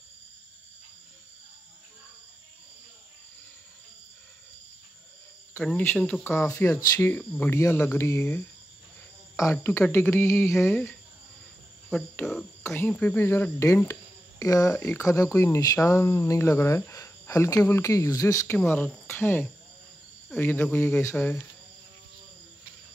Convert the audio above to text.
Condition तो काफ़ी अच्छी बढ़िया लग रही है। R2 category ही है, बट कहीं पे भी ज़रा डेंट या एक आधा कोई निशान नहीं लग रहा है। हल्के फुल्के यूजेस के मार्क हैं। ये देखो ये कैसा है।